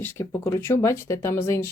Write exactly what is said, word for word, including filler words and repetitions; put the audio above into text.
Трішки покручу, бачите, там з іншої.